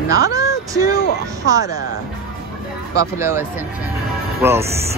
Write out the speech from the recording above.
Nada to Hotta Buffalo Ascension. Well,